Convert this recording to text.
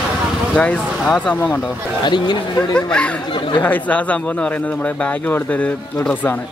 Guys, ആ സംഭവം കണ്ടോ? അതിങ്ങനെ ഗൈസ്, ആ സംഭവം എന്ന് പറയുന്നത് നമ്മുടെ ബാഗ് പോലത്തെ ഒരു ഡ്രസ്സാണ്.